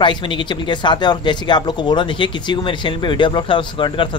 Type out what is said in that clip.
Price में negative के साथ है। और जैसे कि आप लोग को बोल रहा हूँ, देखिए किसी को मेरे चैनल पे वीडियो अपलोड करता।